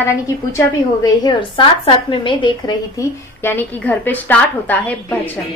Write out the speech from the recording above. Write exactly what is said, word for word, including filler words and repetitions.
रानी की पूजा भी हो गई है और साथ साथ में मैं देख रही थी, यानी कि घर पे स्टार्ट होता है भजन।